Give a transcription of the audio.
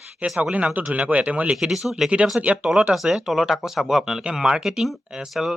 সেই ছাগলীৰ নামটো ধুনীয়াকৈ ইয়াতে মই লিখি দিছোঁ। লিখি দিয়াৰ পিছত ইয়াত তলত আছে, তলত আকৌ চাব আপোনালোকে মাৰ্কেটিং চেল।